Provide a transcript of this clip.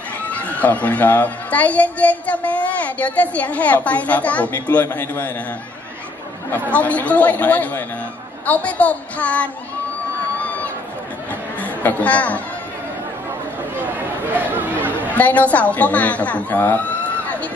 ขอบคุณครับ ใจเย็นๆจ้ะแม่ เดี๋ยวจะเสียงแหบไปนะจ๊ะ โอ้โหมีกล้วยมาให้ด้วยนะฮะขอบคุณ เอามีกล้วยด้วย นะฮะ เอาไปบ่มทาน ขอบคุณครับ ไดโนเสาร์ก็มา ขอบคุณครับ ค่ะพี่